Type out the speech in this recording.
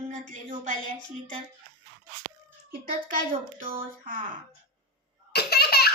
घातले, झोप आली असली तर. इथंच काय झोपतोस? हा.